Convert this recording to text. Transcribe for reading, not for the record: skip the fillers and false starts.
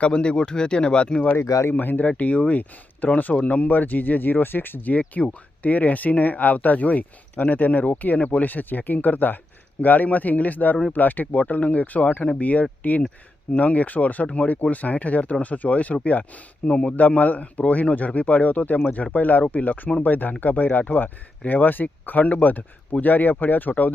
નાકાબંધી ગોઠવી હતી અને બાતમીવાળી ગાડી Mahindra TUV 300 number GJ 06 JQ 1380ને આવતા જોઈ અને તેને રોકી અને પોલીસે ચેકિંગ કરતા ગાડીમાંથી ઇંગ્લિશ દારૂની પ્લાસ્ટિક બોટલ નંગ 108 અને બિયર ટીન નંગ 168 મળી કુલ 60,324 રૂપિયાનો મુદ્દામાલ પ્રોહીનો ઝડપી પાડ્યો હતો. તેમજ ઝડપાયેલ આરોપી લક્ષ્મણભાઈ ધાનકાભાઈ રાઠવા, રહેવાસી ખંડબધ, પૂજારિયા ફળિયા, છોટાઉદેપુર.